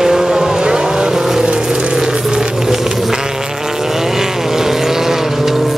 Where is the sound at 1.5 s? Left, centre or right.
Centre.